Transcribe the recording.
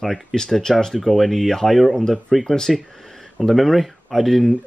Like, is there a chance to go any higher on the frequency, on the memory? I didn't.